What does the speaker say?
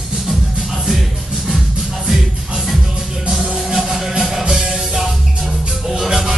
Así, así, así todo el mundo, una mano en la cabeza, una mano.